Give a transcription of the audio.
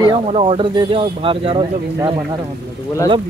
मला ऑर्डर दे दिया और बाहर जा रहा हूँ. क्या बना रहा मतलब? तो बोला. मतलब.